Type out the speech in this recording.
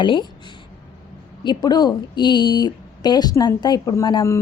ఇప్పుడు ఈ పేస్ట్ అంతా ఇప్పుడు మనం.